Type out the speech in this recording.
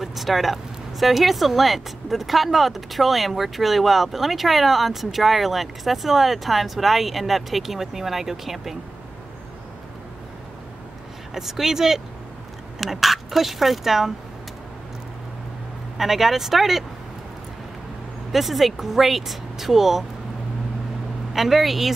Would start up. So here's the lint. The cotton ball with the petroleum worked really well, but let me try it out on some drier lint, because that's a lot of times what I end up taking with me when I go camping. I squeeze it and I push right down, and I got it started. This is a great tool and very easy.